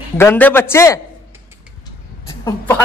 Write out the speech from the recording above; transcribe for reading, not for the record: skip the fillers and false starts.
गंदे बच्चे।